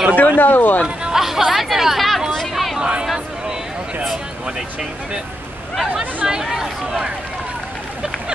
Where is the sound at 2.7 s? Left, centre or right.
Right.